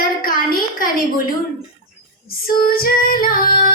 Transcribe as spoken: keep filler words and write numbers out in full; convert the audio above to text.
তার কানে কানে বলুন, সুজলা।